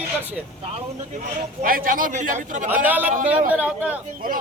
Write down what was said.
કરશે. ભાઈ, ચાલો મીડિયા મિત્રો બધા. અદાલતની અંદર આવતા.